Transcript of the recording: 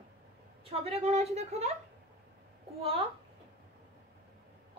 ଛବିରେ କ'ଣ ଅଛି ଦେଖ ତ? କୂଅ।